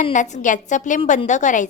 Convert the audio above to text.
गॅसचा फ्लेम बंद करायचा.